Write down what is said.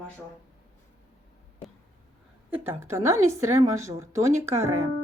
Мажор. І так, тональність ре мажор, тоніка ре.